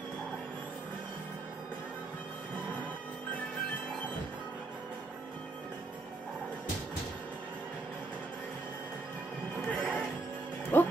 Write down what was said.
Oh.